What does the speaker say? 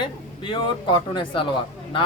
Pure কটনের সালোয়ার না।